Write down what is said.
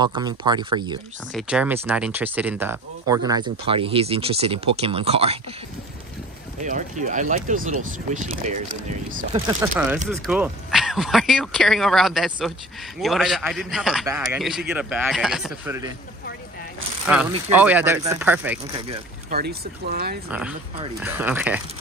Welcoming party for you. Okay, Jeremy's not interested in the organizing party. He's interested in Pokemon card. They are cute. I like those little squishy bears in there you saw. This is cool. Why are you carrying around that so? Well, I didn't have a bag. I need to get a bag, I guess, to put it in. The party bag. Here, let me carry the party Oh yeah, that's bag. Perfect. Okay, good. Party supplies and the party bag. Okay.